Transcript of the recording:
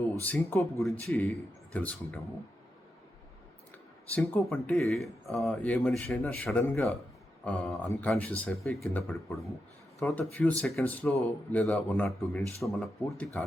Syncope గురించి తెలుసుకుంటాము. Syncope అంటే ఏ మనిషి అయినా సడన్గా అన్కాన్షియస్ అయిపోయి కింద పడిపోవడము, తర్వాత ఫ్యూ సెకండ్స్లో లేదా 1 or 2 మినిట్స్లో మళ్ళీ పూర్తి.